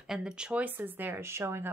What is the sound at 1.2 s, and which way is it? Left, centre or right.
Speech, right.